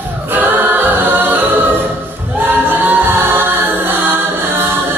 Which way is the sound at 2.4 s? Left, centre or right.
Right.